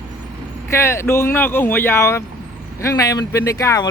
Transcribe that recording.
แค่ดูข้างนอกก็หัวยาวครับ ข้างในมันเป็นเดก้าหมด